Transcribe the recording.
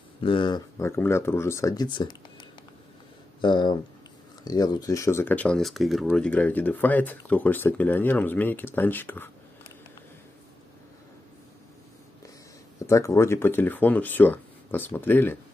Аккумулятор уже садится. Я тут еще закачал несколько игр вроде Gravity Defy, Кто хочет стать миллионером, Змейки, Танчиков. А так вроде по телефону все. Посмотрели.